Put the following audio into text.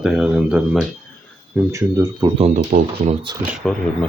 Dəyərləndirmək mümkündür. Buradan da balkona çıxış var. Hörmətli.